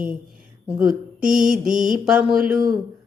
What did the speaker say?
గుత్తి దీపములు.